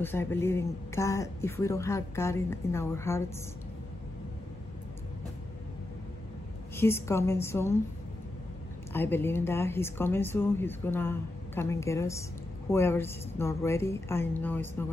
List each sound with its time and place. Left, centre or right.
0.0 s speech: centre
6.8 s speech: centre
8.9 s speech: centre